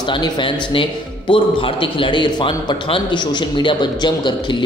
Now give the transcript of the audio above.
Pakistani fans ने पूर्व भारतीय खिलाड़ी इरफान पठान की सोशल मीडिया पर जमकर खिल्ली।